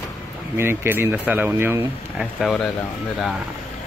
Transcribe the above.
Miren qué linda está la Unión a esta hora de la.